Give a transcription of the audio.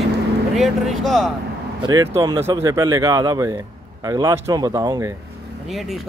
Rate इसका? Rate तो हमने सबसे पहले कहा था भाई, अगर लास्ट में बताओगे। रेट इसका।